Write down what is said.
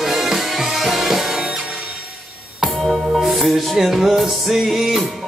Fish in the sea.